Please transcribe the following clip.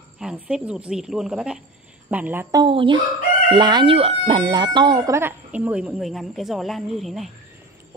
Hàng xếp rụt rịt luôn các bác ạ. Bản lá to nhá. Lá nhựa, bản lá to các bác ạ. Em mời mọi người ngắm cái giò lan như thế này.